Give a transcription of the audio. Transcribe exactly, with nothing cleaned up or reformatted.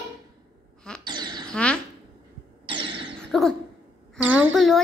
हैं हैं रुको, हाँ उनको लो।